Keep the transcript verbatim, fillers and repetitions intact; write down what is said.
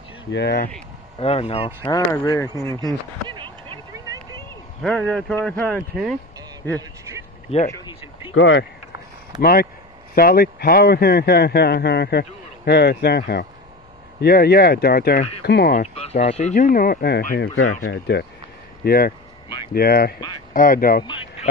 Yeah. Oh no. I really. Mm-hmm. Yeah. Yeah. Good. Mike, Sally, how? Yeah, yeah, Doctor. Come on, Doctor. You know, uh, yeah, yeah. I know.